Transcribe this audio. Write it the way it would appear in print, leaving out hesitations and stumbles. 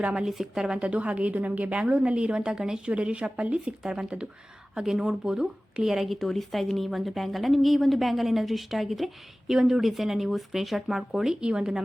ಗ್ರಾಮಲ್ಲಿ ಸಿಗ್ತಾ ಇರುವಂಥದ್ದು. ಹಾಗೆ ಇದು ನಮಗೆ ಬ್ಯಾಂಗ್ಳೂರ್ನಲ್ಲಿ ಇರುವಂಥ ಗಣೇಶ್ ಜ್ಯುವೆಲರಿ ಶಾಪಲ್ಲಿ ಸಿಗ್ತಾ ಇರುವಂಥದ್ದು. ಹಾಗೆ ನೋಡ್ಬೋದು, ಕ್ಲಿಯರಾಗಿ ತೋರಿಸ್ತಾ ಇದ್ದೀನಿ ಈ ಒಂದು ಬ್ಯಾಂಗಲ್ನ. ನಿಮಗೆ ಈ ಒಂದು ಬ್ಯಾಂಗಲ್ ಏನಾದರೂ ಇಷ್ಟ ಆಗಿದ್ರೆ ಈ ಒಂದು ಡಿಸೈನ್ನ ನೀವು ಸ್ಕ್ರೀನ್ಶಾಟ್ ಮಾಡ್ಕೊಳ್ಳಿ. ಈ ಒಂದು.